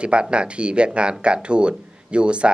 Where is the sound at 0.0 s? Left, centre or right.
Right.